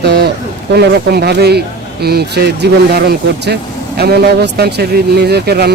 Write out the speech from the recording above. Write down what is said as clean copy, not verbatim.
তো কোনো রকমভাবেই সে জীবন ধারণ করছে। এমন অবস্থান সে নিজেকে রান্না।